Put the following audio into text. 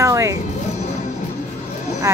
No, wait.